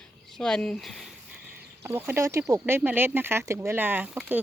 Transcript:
ส่วน อะโวคาโดที่ปลูกด้วยเมล็ดนะคะ ถึงเวลาก็คือ